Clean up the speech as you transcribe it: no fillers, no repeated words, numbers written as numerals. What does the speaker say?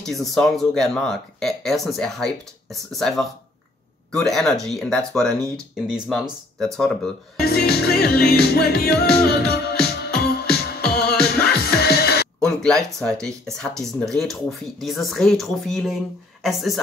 Diesen Song so gern mag. Erstens, er hypt. Es ist einfach good energy and that's what I need in these months. That's horrible. Und gleichzeitig, es hat dieses Retro-Feeling. Es ist